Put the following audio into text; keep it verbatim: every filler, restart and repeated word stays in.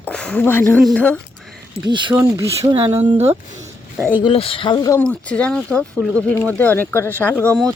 খুব আনন্দ, ভীষণ ভীষণ আনন্দ। তা এগুলো শালগম হচ্ছে জানো তো, ফুলকপির মধ্যে অনেক কটা শালগমও।